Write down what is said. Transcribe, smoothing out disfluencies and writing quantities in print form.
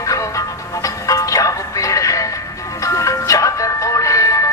क्या वो पेड़ है चादर ओढ़े।